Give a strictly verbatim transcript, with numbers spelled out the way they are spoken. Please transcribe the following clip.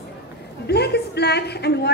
Black is black and white.